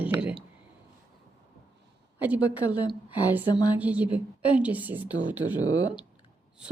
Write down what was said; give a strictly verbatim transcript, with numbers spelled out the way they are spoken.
Hadi bakalım, her zamanki gibi önce siz durdurun.